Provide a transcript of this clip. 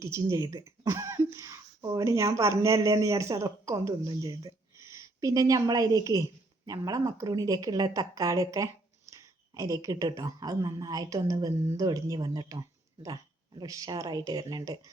തീറ്റിച്ചും ചെയ്ത്. ഓന് ഞാൻ പറഞ്ഞല്ലേ എന്ന് വിചാരിച്ച് അതൊക്കെ ഓൻ തിന്നും ചെയ്ത്. പിന്നെ നമ്മളതിലേക്ക് നമ്മളെ മക്രൂണിയിലേക്കുള്ള തക്കാളിയൊക്കെ അതിലേക്ക് ഇട്ടിട്ടോ. അത് നന്നായിട്ടൊന്ന് വെന്തൊടിഞ്ഞ് വന്നിട്ടോ. എന്താ നല്ല ഉഷാറായിട്ട് വരുന്നുണ്ട്.